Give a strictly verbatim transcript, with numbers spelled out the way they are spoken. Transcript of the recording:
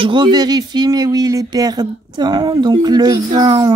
Je revérifie, mais oui, il est perdant. Donc le vingt,